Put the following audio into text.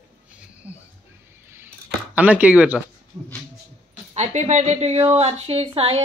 అన్న కేక్ పెట్టరా. Happy birthday to you Harshi Sai.